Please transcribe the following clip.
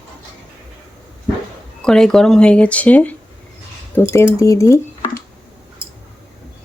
কড়াই গরম হয়ে গেছে, তো তেল দিয়ে দিই।